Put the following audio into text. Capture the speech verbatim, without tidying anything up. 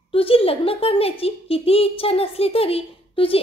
तुझी लग्न करण्याची किती इच्छा नसली तरी तुझी.